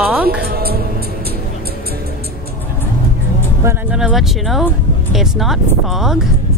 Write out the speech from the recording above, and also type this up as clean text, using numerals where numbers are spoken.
Fog, but I'm going to let you know it's not fog.